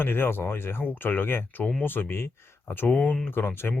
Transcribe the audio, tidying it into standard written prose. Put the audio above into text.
되어서 이제 한국전력의 좋은 모습이 좋은 그런 재무.